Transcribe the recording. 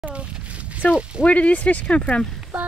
So where do these fish come from?